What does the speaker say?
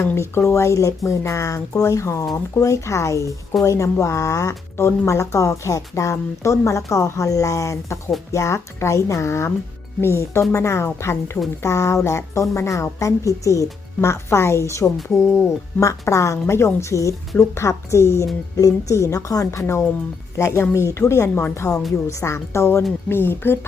ยังมีกล้วยเล็บมือนาง กล้วยหอม กล้วยไข่ กล้วยน้ำว้า ต้นมะละกอแขกดำ ต้นมะละกอฮอลแลนด์ ตะขบยักษ์ ไร้หนาม มีต้นมะนาวพันทูลเกล้าและต้นมะนาวแป้นพิจิตร มะไฟ ชมพู่ มะปราง มะยงชิด ลูกพลับจีน ลิ้นจี่นครพนม และยังมีทุเรียนหมอนทองอยู่ 3 ต้น มีพืช